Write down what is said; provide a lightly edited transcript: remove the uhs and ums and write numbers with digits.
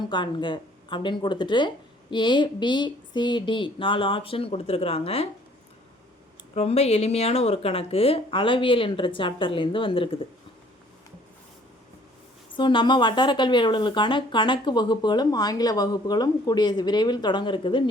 காண்க அப்படின்னு கொடுத்துட்டு ABCD 4 option கொடுத்துருக்குறாங்க. ரொம்ப எளிமையான ஒரு கணக்கு, அளவியல் என்ற சாப்டர்லேருந்து வந்திருக்குது. ஸோ நம்ம வட்டார கல்வி அலுவலர்களுக்கான கணக்கு வகுப்புகளும் ஆங்கில வகுப்புகளும் கூடிய விரைவில் தொடங்க இருக்குது.